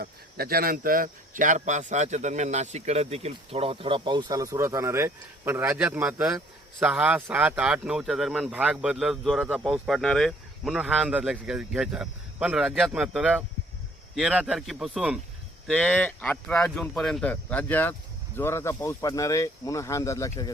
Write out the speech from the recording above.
त्याच्यानंतर 4, 5, 6च्या दरम्यान नाशिककडे देखील थोडा थोडा पाऊस आला सुरुवात होणार आहे. पण राज्यात मात्र 6, 7, 8, 9च्या दरम्यान भाग बदलत जोराचा पाऊस पडणार आहे, म्हणून हा अंदाज लक्षात घ्यायचा. पण राज्यात मात्र 13 तारखेपासून ते 18 जूनपर्यंत राज्यात जोराचा पाऊस पडणार आहे, म्हणून हा अंदाज लक्षात घ्यायचा.